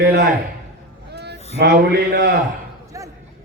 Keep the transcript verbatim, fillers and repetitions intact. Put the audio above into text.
आहे माऊलीनं.